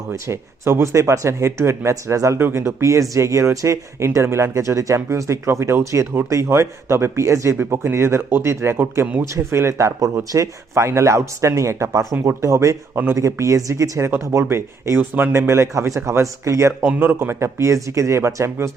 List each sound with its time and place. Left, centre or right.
0.1 s speech: right